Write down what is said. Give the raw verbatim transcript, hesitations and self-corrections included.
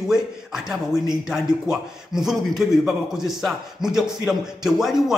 Ate abawe n'entandikwa. Muve mu bintu ebyo bye baba bakozesa, mujja kufiiramu. Tewali.